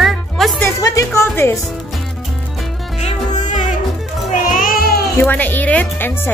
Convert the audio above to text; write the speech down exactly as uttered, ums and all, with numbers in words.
What's this? What do you call this? I want bread. You wanna eat it? And say.